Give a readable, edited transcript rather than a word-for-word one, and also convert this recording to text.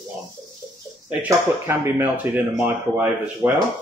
Now, chocolate can be melted in a microwave as well.